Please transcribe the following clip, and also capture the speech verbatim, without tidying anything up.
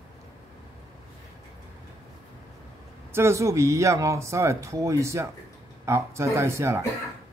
这个树皮一样哦，稍微拖一下，好，再带下来。